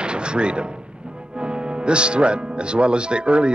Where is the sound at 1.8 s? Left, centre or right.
Right.